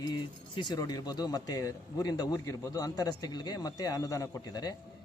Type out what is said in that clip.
ಈ CC road ಇರ್ಬೋದು, ಮತ್ತು ಊರಿಂದ ಊರಿಗಿರ್ಬೋದು, ಅಂಥ ರಸ್ತೆಗಳಿಗೆ ಮತ್ತೆ ಅನುದಾನ ಕೊಟ್ಟಿದ್ದಾರೆ.